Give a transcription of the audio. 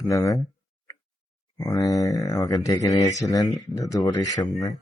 নামে। উনি আমাকে ডেকে নিয়েছিলেন জাদুবাড়ির সামনে।